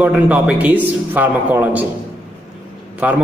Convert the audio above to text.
Important topic is pharmacology.